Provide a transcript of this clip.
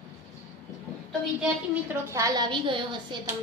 તો વિદ્યાર્થી મિત્રો, ખ્યાલ આવી ગયો હશે તમને.